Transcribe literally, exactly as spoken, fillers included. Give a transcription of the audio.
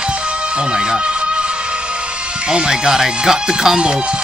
Oh my god. Oh my god, I got the combo.